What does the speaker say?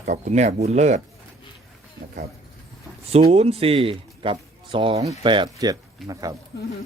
กับคุณแม่บุญเลิศ นะครับ04กับ287นะครับ